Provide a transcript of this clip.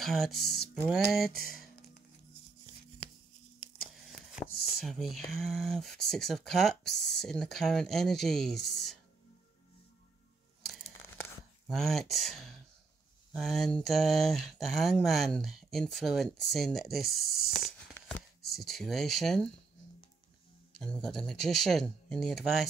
Card spread. So we have Six of Cups in the current energies. Right. And the Hangman influencing this situation. And we've got the Magician in the advice.